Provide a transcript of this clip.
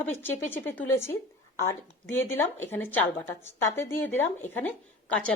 চেপে চেপে তুলেছি। আর দিয়ে দিলাম এখানে চাল বাটা, তাতে দিয়ে দিলাম এখানে কাঁচা।